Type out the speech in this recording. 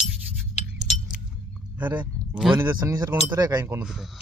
अरे, वो नहीं तो सन्नी सर कोन उतरे, काई कोन उतरे?